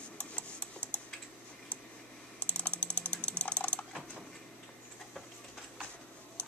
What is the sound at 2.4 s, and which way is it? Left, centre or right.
Ratchet, left.